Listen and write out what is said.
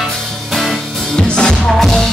It's